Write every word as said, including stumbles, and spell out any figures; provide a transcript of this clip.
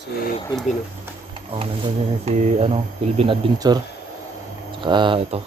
Si Kelvin. Oh, nandun din si ano, Kelvin Adventure. Tsaka ito.